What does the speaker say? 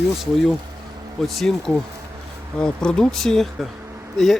Свою оцінку продукції.